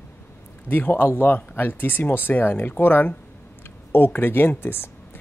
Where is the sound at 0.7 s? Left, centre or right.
Left.